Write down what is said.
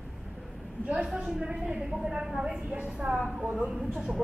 Yo esto simplemente le tengo que dar una vez y ya se está, o doy muchas o